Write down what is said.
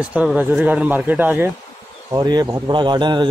इस तरफ Rajouri garden market आ गए और ये बहुत बड़ा गार्डन है।